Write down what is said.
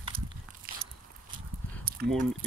Mun.